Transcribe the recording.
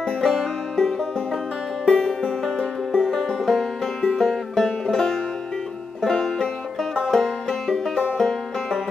(no speech)